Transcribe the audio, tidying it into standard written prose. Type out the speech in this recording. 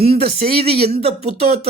இந்த செய்தி எந்த புத்தகத்தில்?